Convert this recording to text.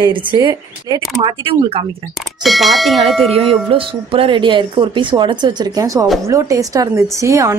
ஆயிருச்சு. பிளேட்டுக்கு மாற்றிட்டு உங்களுக்கு காமிக்கிறேன். ஸோ பார்த்தீங்கனாலே தெரியும் எவ்வளோ சூப்பராக ரெடி ஆயிருக்கு. ஒரு பீஸ் உடச்சி வச்சிருக்கேன். ஸோ அவ்வளோ டேஸ்ட்டாக இருந்துச்சு.